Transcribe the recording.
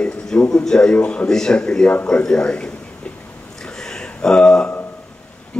जो कुछ चाहिए वो हमेशा के लिए आप करते आए हैं।